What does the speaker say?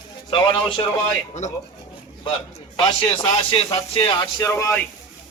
925 रुपये. बर, 500, 600, 700, 800 रुपये.